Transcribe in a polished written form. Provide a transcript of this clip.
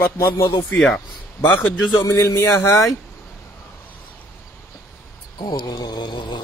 بتمضمضوا فيها. باخذ جزء من المياه هاي.